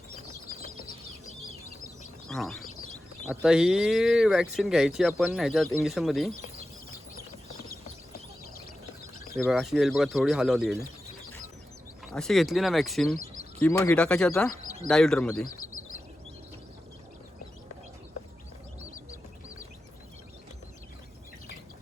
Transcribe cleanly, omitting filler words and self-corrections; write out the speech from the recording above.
हां, आता ही वॅक्सिन घ्यायची आपण ह्याच्यात इंजेक्शनमध्ये. हे बघा, अशी येईल बघा, थोडी हलवली येईल. अशी घेतली ना वॅक्सिन की मग ही टाकायची आता डायल्युटरमध्ये.